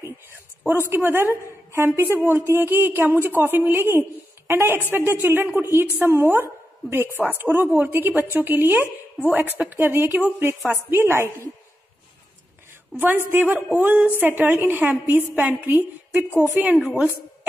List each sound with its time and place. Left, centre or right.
0.0 s a sound: right
0.8 s a woman's voice: right
12.9 s speech: right